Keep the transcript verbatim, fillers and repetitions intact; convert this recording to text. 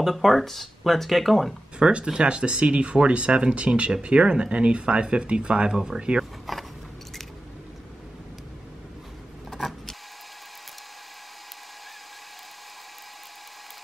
The parts, let's get going. First, attach the C D forty seventeen chip here and the N E five fifty-five over here.